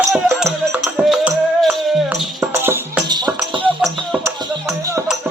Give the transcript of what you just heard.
10 மாத பயணம்.